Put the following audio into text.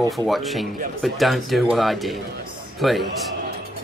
All for watching, but don't do what I did. Please.